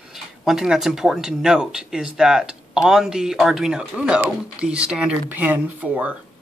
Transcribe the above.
One thing that's important to note is that on the Arduino Uno, the standard pin for